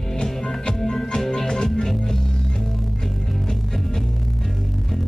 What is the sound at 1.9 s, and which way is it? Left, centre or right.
Music, centre.